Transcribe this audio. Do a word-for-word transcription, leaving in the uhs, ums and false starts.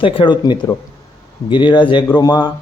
ખેડૂત મિત્રો, ગિરિરાજ એગ્રોમાં.